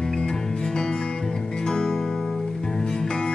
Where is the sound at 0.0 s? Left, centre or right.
Centre.